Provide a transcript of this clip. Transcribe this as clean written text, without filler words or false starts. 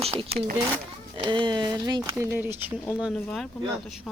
Bu şekilde renkliler için olanı var. Bunlar da şu